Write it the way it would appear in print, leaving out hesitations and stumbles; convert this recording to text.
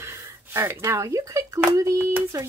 All right, now you could glue these or